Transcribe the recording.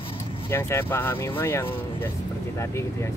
Yang saya pahami mah yang ya seperti tadi gitu, yang.